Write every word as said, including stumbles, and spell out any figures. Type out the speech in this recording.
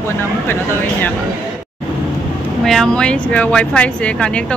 ꯀꯣꯟꯅ ꯑꯃꯨꯛ ꯀꯩꯅꯣ ꯇꯧꯔꯤꯅꯦꯕ ꯃꯌꯥꯝ ꯃꯣꯏꯁꯤꯒ ꯋꯥꯏꯐꯥꯏꯁꯦ ꯀꯅꯦꯛ.